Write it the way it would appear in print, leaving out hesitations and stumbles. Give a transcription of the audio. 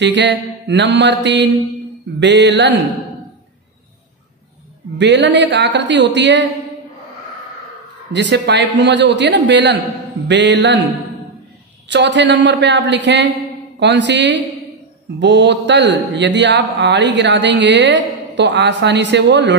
ठीक है। नंबर 3 बेलन। बेलन एक आकृति होती है जिसे पाइप नुमा जो होती है ना, बेलन, बेलन। चौथे नंबर पे आप लिखें कौन सी? बोतल। यदि आप आड़ी गिरा देंगे तो आसानी से वो।